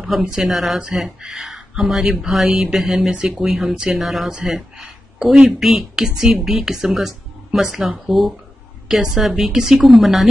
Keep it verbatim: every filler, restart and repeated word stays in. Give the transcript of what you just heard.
हमसे नाराज़ है, हमारे भाई बहन में से कोई हमसे नाराज़ है, कोई भी किसी भी किस्म का मसला हो, कैसा भी, किसी को मनाने।